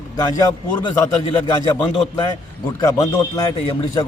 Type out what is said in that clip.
गांजा पूर्ण सातारा जिल्ह्यात गांजा बंद होत नाही, गुटखा बंद होत नाही, ते एमडीच्या.